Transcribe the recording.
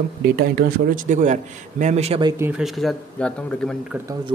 Data internal storage. देखो यार मैं हमेशा भाई क्लीन फ्रेश के साथ जाता हूँ, रिकमेंड करता हूँ। जो।